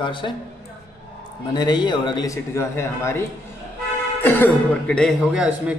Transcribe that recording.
से बने रहिए। और अगली सीट जो है हमारी वर्क डे हो गया, इसमें।